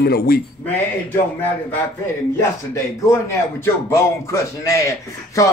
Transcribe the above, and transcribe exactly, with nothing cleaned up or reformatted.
In a week. Man, it don't matter if I fed him yesterday. Go in there with your bone crushing ass. Call.